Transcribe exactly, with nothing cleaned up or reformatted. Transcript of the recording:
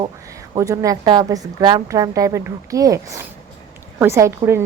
ওই জন্য একটা বেশ গ্রাম ট্রাম টাইপের ঢুকিয়ে ওই সাইড করে।